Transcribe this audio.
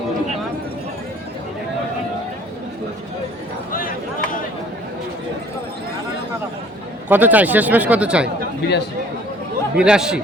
কত চাই শেষমেশ? কত চাই? 82। 82।